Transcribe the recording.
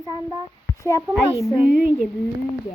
Sen daha şey yapamazsın. Hayır, büyüyünce büyüyünce.